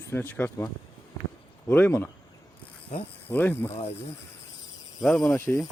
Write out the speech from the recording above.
Üstüne çıkartma. Vurayım onu. Ha? Vurayım mı? Hayır. Ver bana şeyi.